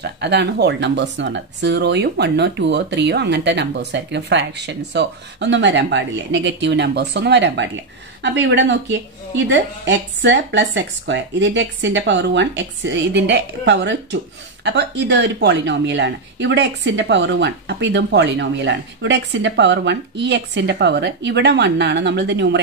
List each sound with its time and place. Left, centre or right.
0.0 s speech: right